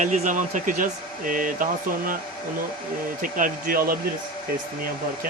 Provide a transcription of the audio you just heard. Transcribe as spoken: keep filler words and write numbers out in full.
Geldiği zaman takacağız. Ee, daha sonra onu e, tekrar videoya alabiliriz testini yaparken.